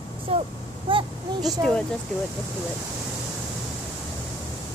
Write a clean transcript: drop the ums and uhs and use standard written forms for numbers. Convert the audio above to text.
So let me Just do it, just do it, just do it.